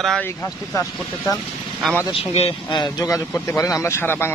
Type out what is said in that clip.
যারা এই ঘাসটি চাষ করতে চান আমাদের সঙ্গে যোগাযোগ করতে পারেন। আমরা সারা বাংলা।